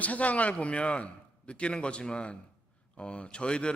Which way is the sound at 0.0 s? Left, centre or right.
Left.